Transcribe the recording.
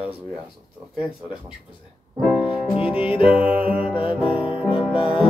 ההזויה הזאת, אוקיי? זה הולך משהו כזה.